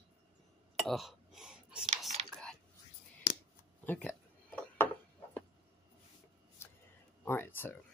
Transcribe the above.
Oh, that smells so good. Okay. All right, so.